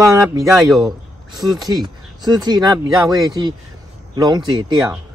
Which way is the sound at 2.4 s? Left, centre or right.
Centre.